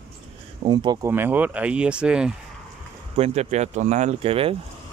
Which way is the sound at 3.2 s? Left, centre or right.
Right.